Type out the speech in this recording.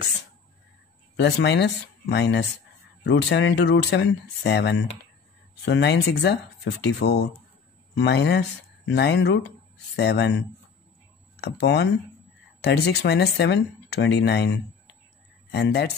Plus minus minus root 7 into root 7 7. So 9 6 are 54 minus 9 root 7 upon 36 minus 7 29, and that's.